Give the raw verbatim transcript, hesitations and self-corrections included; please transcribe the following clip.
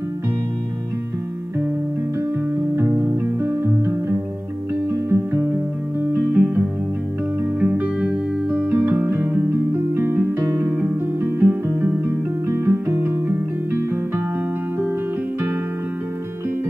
(no speech)